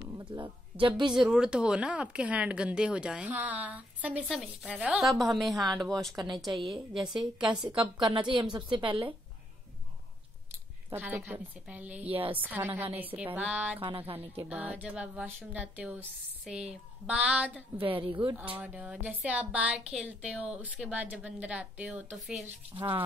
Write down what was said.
मतलब जब भी जरूरत हो ना, आपके हैंड गंदे हो जाएं, हाँ, समय समय पर, तब हमें हैंड वॉश करने चाहिए। जैसे कैसे, कब करना चाहिए हम सबसे पहले? खाना खाने से पहले। यस, खाना खाने से पहले, खाना खाने के बाद, जब आप वॉशरूम जाते हो उससे बाद। Very good. और जैसे आप बाहर खेलते हो उसके बाद जब अंदर आते हो तो फिर। हाँ।